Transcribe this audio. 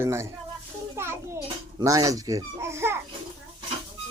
নাই নাই আজকে।